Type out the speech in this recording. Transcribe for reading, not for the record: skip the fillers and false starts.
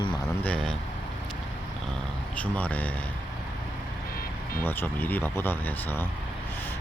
많은데 주말에 뭔가 좀 일이 바쁘다고 해서.